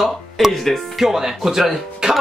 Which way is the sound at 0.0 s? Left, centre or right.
Centre.